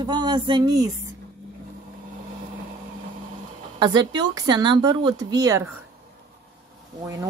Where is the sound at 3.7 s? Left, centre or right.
Centre.